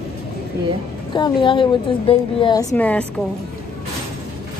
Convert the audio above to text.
Yeah. Got me out here with this baby ass mask on.